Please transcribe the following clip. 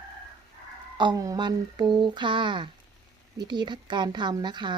อ่องมันปูค่ะ วิธีการทำนะคะ